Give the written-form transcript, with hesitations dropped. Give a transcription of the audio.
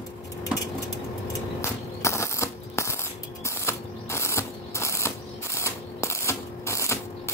(no speech)